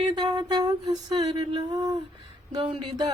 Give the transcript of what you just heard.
दादा घसरला, गौंडी.